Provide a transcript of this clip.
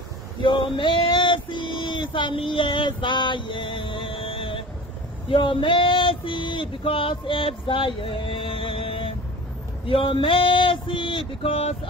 Your mercy, Sami Zaye. Your mercy because of Zion. Your mercy because.